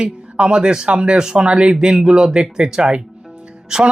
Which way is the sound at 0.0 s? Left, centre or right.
Right.